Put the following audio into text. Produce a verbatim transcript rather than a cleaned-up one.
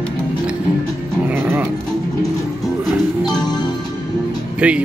All right. Piggy.